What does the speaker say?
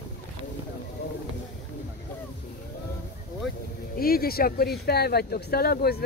Így, és akkor így fel vagytok szalagozva.